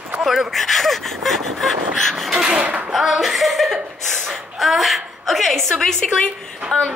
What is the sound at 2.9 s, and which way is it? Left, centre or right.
Speech, centre.